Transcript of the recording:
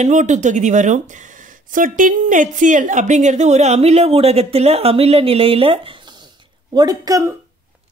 NO2 தொகுதி வரும். So டின் HCl அப்படிங்கிறது ஒரு அமில ஊடகத்தில் அமில நிலையில் ஒடுக்கம்.